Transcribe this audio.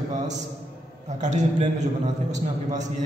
पास Cartesian plane में जो बनाते हैं उसमें आपके पास ये।